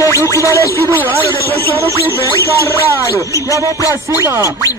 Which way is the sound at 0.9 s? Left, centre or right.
Right.